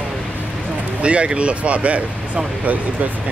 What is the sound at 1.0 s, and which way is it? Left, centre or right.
Speech, right.